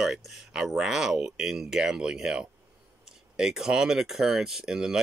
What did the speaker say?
A row in gambling hell. A common occurrence in the